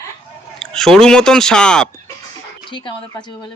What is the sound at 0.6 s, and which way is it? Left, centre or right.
Speech, centre.